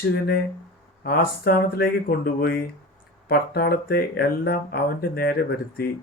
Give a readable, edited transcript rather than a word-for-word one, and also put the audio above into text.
യേശുവിനെ ആസ്ഥാനത്തിലേക്ക് കൊണ്ടുപോയി പട്ടാളത്തെ എല്ലാം അവന്റെ നേരെ വരുത്തി.